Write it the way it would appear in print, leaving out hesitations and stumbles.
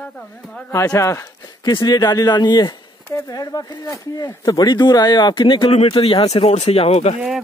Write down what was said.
अच्छा, किस लिए डाली लानी है? ये भेड़ बकरी रखी है। तो बड़ी दूर आए हो आप, कितने किलोमीटर यहाँ से रोड से यहाँ होगा? ये।